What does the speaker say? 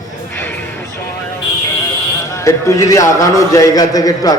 একটু যদি আগানোর জায়গা থেকে একটু।